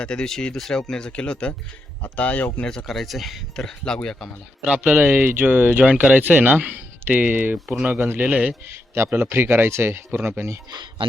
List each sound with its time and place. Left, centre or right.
0.0 s speech: centre
2.6 s speech: centre
4.9 s speech: right
7.5 s speech: right
7.9 s speech: right
8.3 s speech: right
9.3 s speech: right